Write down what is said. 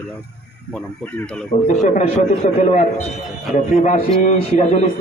বনাম পত্নীতলা। উদ্দেশ্য ওখানে সতীর্থ খেলোয়াড় রেফারি বাসি সিরাজুল।